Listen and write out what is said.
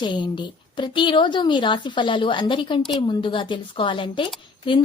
చేయండి. ప్రతిరోజు మీ రాశి ఫలాలు అందరికంటే ముందుగా తెలుసుకోవాలంటే క్రింద